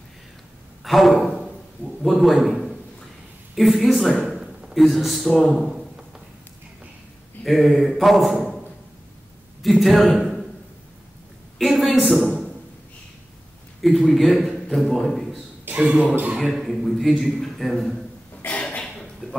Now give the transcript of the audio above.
However, what do I mean? If Israel is strong, powerful, determined, invincible, it will get temporary peace, as we already get with Egypt and the